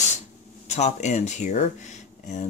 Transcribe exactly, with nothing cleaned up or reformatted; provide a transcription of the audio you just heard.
Top end here, and